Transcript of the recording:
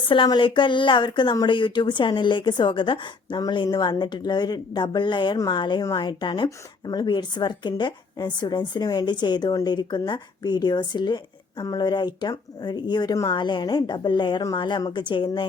അസ്സലാമു അലൈക്കും, എല്ലാവർക്കും നമ്മുടെ യൂട്യൂബ് ചാനലിലേക്ക് സ്വാഗതം. നമ്മൾ ഇന്ന് വന്നിട്ടുള്ള ഒരു ഡബിൾ ലെയർ മാലയുമായിട്ടാണ്. നമ്മൾ ബീഡ്സ് വർക്കിന്റെ സ്റ്റുഡൻസിന് വേണ്ടി ചെയ്തുകൊണ്ടിരിക്കുന്ന വീഡിയോസിൽ നമ്മളൊരു ഐറ്റം ഈ ഒരു മാലയാണ്, ഡബിൾ ലെയർ മാല നമുക്ക് ചെയ്യുന്ന.